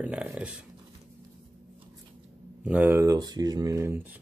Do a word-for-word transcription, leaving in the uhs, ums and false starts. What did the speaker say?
Very nice. Another little Siege Minions.